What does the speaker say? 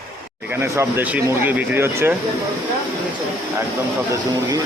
এখানে সব দেশি মুরগি বিক্রি হচ্ছে, একদম সব দেশি মুরগি।